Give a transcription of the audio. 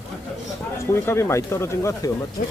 송이값이 많이 떨어진 것 같아요. 맞죠?